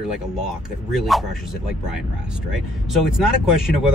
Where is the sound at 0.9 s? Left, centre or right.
Centre.